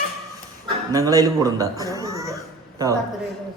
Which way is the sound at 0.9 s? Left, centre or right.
Centre.